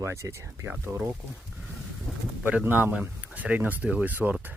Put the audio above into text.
25 року. Перед нами середньостиглий сорт.